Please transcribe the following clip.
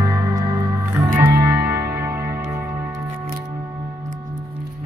(no speech)